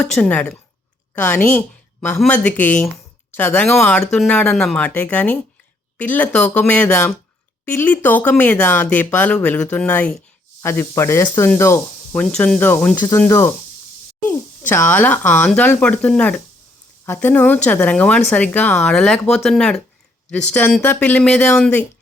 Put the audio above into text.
కూర్చున్నాడు. కానీ మహమ్మద్కి చదరంగం ఆడుతున్నాడన్న మాటే కానీ పిల్లి తోక మీద దీపాలు వెలుగుతున్నాయి. అది పడేస్తుందో ఉంచుతుందో చాలా ఆందోళన పడుతున్నాడు. అతను చదరంగం సరిగ్గా ఆడలేకపోతున్నాడు. దృష్టి అంతా పిల్లి మీదే ఉంది.